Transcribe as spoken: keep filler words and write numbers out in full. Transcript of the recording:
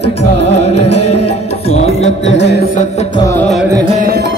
सत्कार है, स्वागत है सत्कार है।